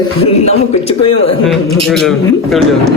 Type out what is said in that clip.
ನಮ್ಮ ಕುಚ್ಚು ಕೊಯ್ಯಮ.